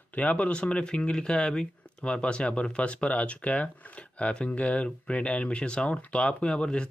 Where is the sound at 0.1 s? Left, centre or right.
Left.